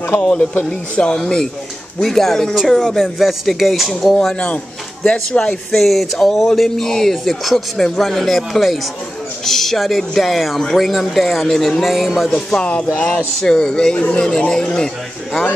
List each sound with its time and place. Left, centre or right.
0.2 s speech: left; by 3.9 s centre
3.9 s speech: centre
5.7 s speech: centre
12.6 s speech: left
13.4 s speech: centre